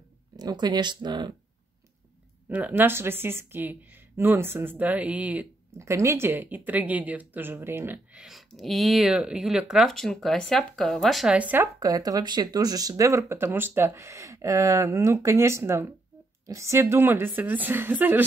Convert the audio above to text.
Ну, конечно, наш российский нонсенс, да, и комедия, и трагедия в то же время. И Юлия Кравченко, Осяпка. Ваша Осяпка — это вообще тоже шедевр, потому что, ну, конечно, все думали совершенно